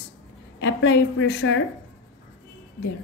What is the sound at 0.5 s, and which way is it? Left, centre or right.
A woman's voice, left.